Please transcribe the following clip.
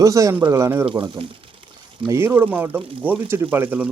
விவசாய நண்பர்கள் அனைவருக்கும் வணக்கம். நம்ம ஈரோடு மாவட்டம் கோபிச்செட்டிப்பாளையத்தில் வந்து.